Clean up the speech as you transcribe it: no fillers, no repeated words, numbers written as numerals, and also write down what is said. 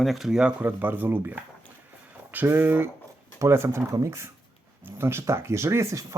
Który ja akurat bardzo lubię. Czy polecam ten komiks? To znaczy tak, jeżeli jesteś